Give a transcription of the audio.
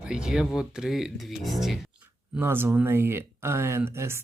Evo 3200. Назва в неї ANS.